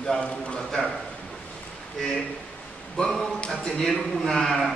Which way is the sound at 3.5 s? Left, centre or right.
Centre.